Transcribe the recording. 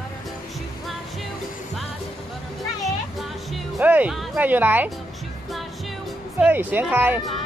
เฮ้ย แม่อยู่ไหน เฮ้ย เสียงใคร